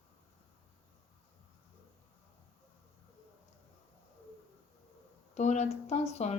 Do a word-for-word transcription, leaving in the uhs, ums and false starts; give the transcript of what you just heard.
Doğradıktan sonra